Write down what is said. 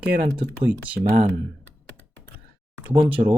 개란 뜻도 있지만 두 번째로.